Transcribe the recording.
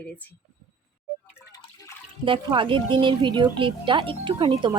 পেরেছি। দেখো আগের দিনের ভিডিও ক্লিপটা একটুখানি তোমার।